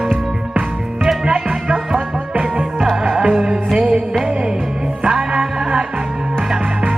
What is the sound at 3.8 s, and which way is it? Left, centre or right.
Music, right.